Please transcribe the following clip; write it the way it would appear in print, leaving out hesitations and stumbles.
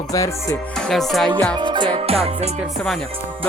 Wersy, dla zajawce, tak, zainteresowania.